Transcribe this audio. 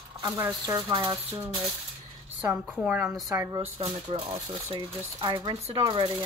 I'm going to serve my Asun with some corn on the side roasted on the grill also. So you just, I rinsed it already.